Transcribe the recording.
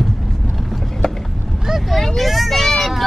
When you said.